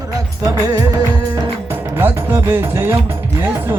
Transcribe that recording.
రక్తమే, రక్తమే జయం, యేసు.